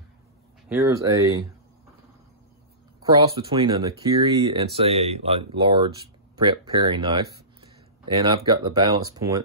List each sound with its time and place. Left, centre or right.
0.7 s speech: centre
3.3 s speech: centre